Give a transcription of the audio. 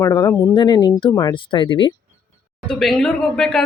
ಮಾಡುವಾಗ ಮುಂದೆನೇ ನಿಂತು ಮಾಡಿಸ್ತಾ ಇದ್ದೀವಿ. ಬೆಂಗಳೂರಿಗೆ ಹೋಗ್ಬೇಕಾದ್ರೆ.